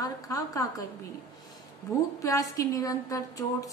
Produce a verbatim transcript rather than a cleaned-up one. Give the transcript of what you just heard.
खा खा कर भी, भूख प्यास की निरंतर चोट।